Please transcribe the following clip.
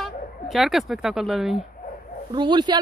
Chiar că spectacol de lumini. Rul, fii.